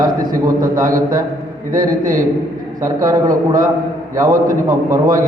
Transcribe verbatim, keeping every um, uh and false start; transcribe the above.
ಜಾಸ್ತಿ ಸಿಗುವಂಥದ್ದಾಗುತ್ತೆ. ಇದೇ ರೀತಿ ಸರ್ಕಾರಗಳು ಕೂಡ ಯಾವತ್ತೂ ನಿಮ್ಮ ಪರವಾಗಿ.